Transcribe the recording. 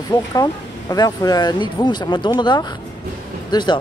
Vlog kan. Maar wel voor niet woensdag, maar donderdag. Dus dat.